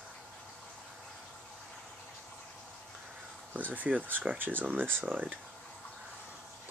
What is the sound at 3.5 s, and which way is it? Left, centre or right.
Speech, right.